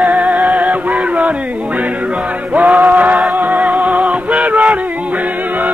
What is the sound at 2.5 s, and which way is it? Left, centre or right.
Music, right.